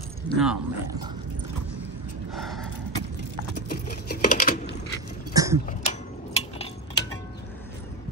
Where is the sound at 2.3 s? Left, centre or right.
Centre.